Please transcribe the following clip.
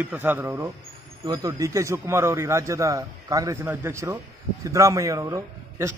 ಪ್ರಸಾದ್ರವರು, ಇವತ್ತು DK Shivakumar ಅವರು ಈ ರಾಜ್ಯದ ಕಾಂಗ್ರೆಸ್ಸಿನ ಅಧ್ಯಕ್ಷರು, ಸಿದ್ದರಾಮಯ್ಯನವರು ಎಷ್ಟು.